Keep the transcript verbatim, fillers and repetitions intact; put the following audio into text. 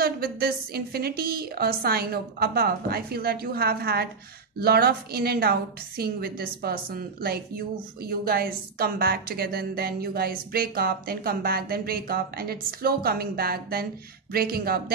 That with this infinity uh, sign of above, I feel that you have had a lot of in and out thing with this person. Like you've you guys come back together and then you guys break up, then come back, then break up, and it's slow coming back, then breaking up.